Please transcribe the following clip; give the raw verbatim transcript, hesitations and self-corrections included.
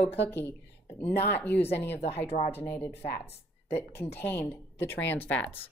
Cookie, but not use any of the hydrogenated fats that contained the trans fats.